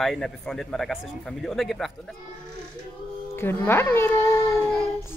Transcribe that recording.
Einer befreundeten madagassischen Familie untergebracht. Guten Morgen, Mädels!